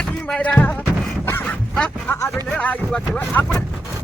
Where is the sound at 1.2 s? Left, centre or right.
Left.